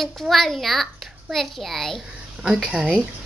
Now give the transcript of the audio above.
A grown-up with you. Okay.